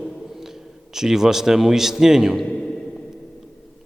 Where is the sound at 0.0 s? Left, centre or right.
Centre.